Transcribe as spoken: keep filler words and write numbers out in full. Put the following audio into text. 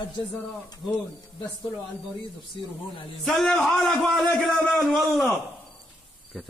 الجزرة هون بس طلعوا على البريد بصيروا هون عليهم. سلم حالك وعليك الأمان والله.